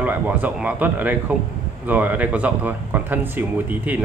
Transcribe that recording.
Loại bỏ Dậu Mão Tuất ở đây không rồi, ở đây có Dậu thôi, còn Thân Sửu Mùi Tý Thìn.